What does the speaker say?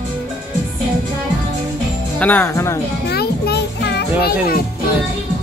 Sana, sana. Naik, naik, naik. Lewat sini. Naik.